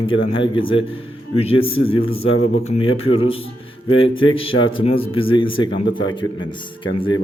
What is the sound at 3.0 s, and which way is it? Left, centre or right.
A man's voice, left.